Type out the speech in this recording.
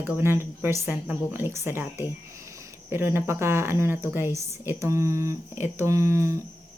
100% na bumalik sa dati. Pero napaka ano na to guys, itong.